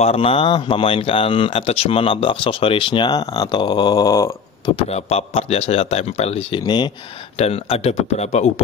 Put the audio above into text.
Warna, memainkan attachment atau aksesorisnya atau beberapa part ya saya tempel di sini, dan ada beberapa.